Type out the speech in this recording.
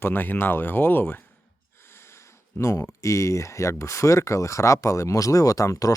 Понагинали голови. Ну, і якби фиркали, храпали. Можливо, там трошки.